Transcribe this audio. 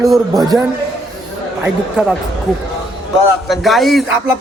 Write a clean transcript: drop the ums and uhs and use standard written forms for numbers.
भजन. पाय दुखतात आज खूप. गाईज, आपला.